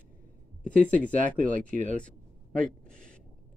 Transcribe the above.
It tastes exactly like Cheetos. Like,